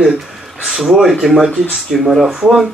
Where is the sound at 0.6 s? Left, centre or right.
Centre.